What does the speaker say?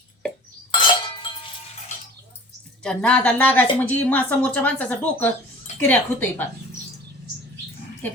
त्या नादा लागायचं म्हणजे समोरच्या माणसाचं डोकं किऱ्याक होतंय पार. ते.